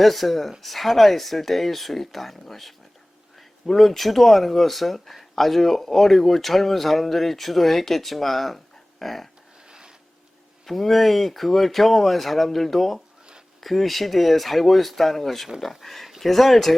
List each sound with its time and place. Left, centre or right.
0.0 s speech: centre
9.6 s rub: right
10.7 s speech: centre